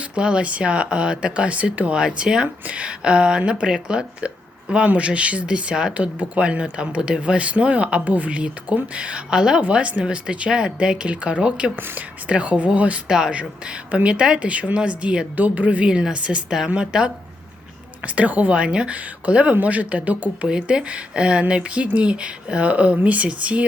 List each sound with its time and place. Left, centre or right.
0.2 s speech: centre
13.1 s a woman's voice: centre
15.4 s a woman's voice: right
18.0 s speech: right
18.6 s speech: centre
20.5 s speech: centre